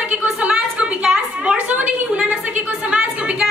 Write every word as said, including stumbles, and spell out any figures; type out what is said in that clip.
समाजको विकास, वर्षौंदेखि हुन नसकेको समाजको विकास।